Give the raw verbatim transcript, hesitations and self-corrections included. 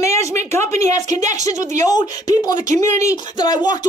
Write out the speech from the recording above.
Management company has connections with the old people in the community that I walked